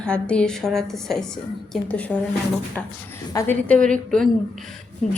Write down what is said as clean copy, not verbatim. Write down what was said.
হাত দিয়ে সরাতে চাইছে, কিন্তু সরে না লোকটা। আদৃত এবার একটু।